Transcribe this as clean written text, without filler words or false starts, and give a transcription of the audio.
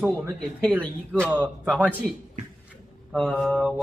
说我们给配了一个转换器，我。